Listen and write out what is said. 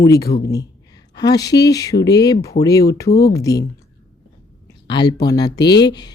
মুড়ি ঘুগনি, হাসি সুরে ভরে উঠুক দিন। আলপনাতে।